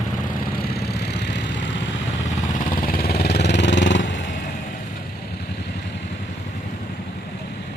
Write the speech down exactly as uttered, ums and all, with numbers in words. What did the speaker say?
(no speech)